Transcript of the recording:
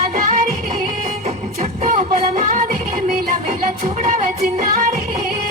దారి చుట్టూ పొలమాది మిలమిల చూడవ చిన్నారి.